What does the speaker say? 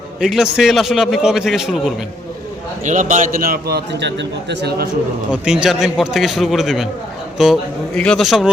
এগুলা সেল আসলে আপনি কবে থেকে শুরু করবেন? এগুলো বাড়িতে নেওয়ার পর 3-4 দিন পর সেল করা শুরু করবো। ও, 3-4 দিন পর থেকে শুরু করে দেবেন। তো এগুলো তো সব।